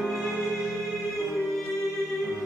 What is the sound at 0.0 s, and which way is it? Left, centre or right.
Music, centre.